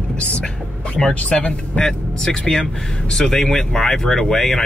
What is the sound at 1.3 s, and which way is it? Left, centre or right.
Speech, centre.